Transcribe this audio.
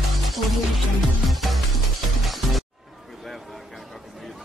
Audio Jungle. We left, I got a.